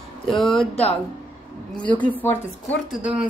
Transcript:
Da, un videoclip foarte scurt, domnul.